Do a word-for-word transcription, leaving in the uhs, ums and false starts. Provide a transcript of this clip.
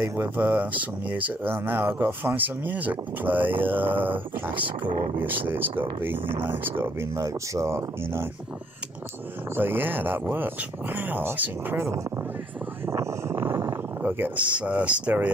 With uh, some music. Uh, now I've got to find some music to play. Uh, classical, obviously. It's got to be, you know, it's got to be Mozart, you know. But yeah, that works. Wow, that's incredible. Got to get uh, stereo.